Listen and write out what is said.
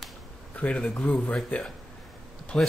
Created a groove right there. The place.